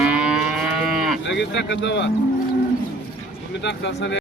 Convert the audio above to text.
लगेच टाकत जावा. तुम्ही टाकता असताना.